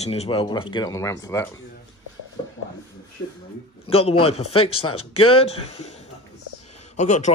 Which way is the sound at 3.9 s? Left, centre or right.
Centre.